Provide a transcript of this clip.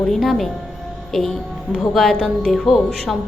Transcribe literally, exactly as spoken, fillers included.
পরিণামে এই ভোগায়তন দেহ।